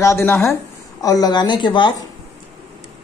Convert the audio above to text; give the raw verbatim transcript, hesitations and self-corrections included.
लगा देना है। और लगाने के बाद।